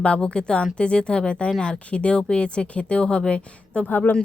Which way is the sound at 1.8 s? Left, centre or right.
Left.